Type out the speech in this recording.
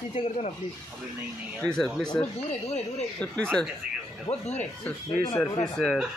नीचे कर दो ना प्लीज। अभी नहीं, नहीं। Please sir, please sir. दूर है, दूर है, दूर है। Sir, please sir. बहुत दूर है। Sir, please sir, please sir.